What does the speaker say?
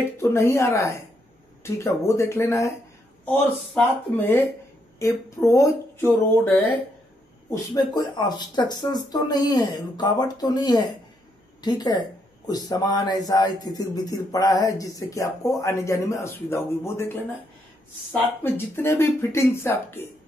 तो नहीं आ रहा है, ठीक है, वो देख लेना है। और साथ में अप्रोच जो रोड है उसमें कोई ऑब्स्ट्रक्शंस तो नहीं है, रुकावट तो नहीं है, ठीक है, कोई सामान ऐसा तितिर बितिर पड़ा है जिससे कि आपको आने जाने में असुविधा होगी, वो देख लेना है। साथ में जितने भी फिटिंग्स है आपके,